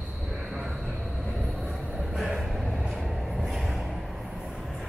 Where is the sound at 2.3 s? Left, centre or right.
Centre.